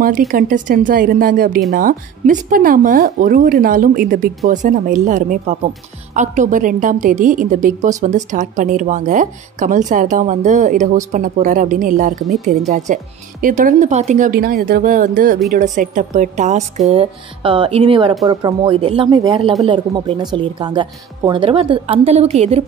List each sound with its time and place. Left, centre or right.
0.3 s a woman's voice: right